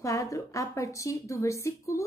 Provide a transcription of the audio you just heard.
Quadro a partir do versículo.